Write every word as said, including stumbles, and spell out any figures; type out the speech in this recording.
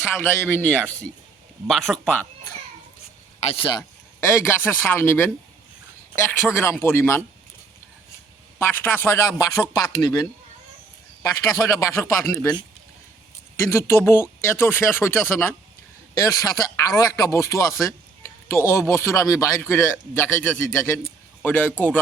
ছালটাই আমি নিয়ে আসছি, বাসক পাত। আচ্ছা, এই গাছের ছাল নেবেন একশো গ্রাম পরিমাণ, পাঁচটা ছয়টা বাসক পাত নেবেন, পাঁচটা ছয়টা বাসক পাত নেবেন। কিন্তু তবু এত শেষ হইতেছে না, এর সাথে আরও একটা বস্তু আছে, তো ওই বস্তুটা আমি বাহির করে দেখাইতেছি। দেখেন, ওইটা ওই কৌটা।